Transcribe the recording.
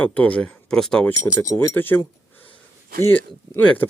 Теж проставочку таку виточив. І, ну, як то.